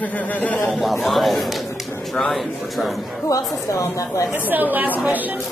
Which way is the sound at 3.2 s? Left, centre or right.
Left.